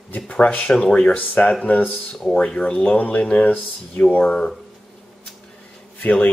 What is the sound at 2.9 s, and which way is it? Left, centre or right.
Speech, left.